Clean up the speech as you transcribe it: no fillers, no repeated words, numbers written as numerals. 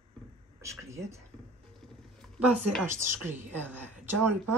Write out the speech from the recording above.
Shkrihet. Pasi është shkri edhe gjalpa.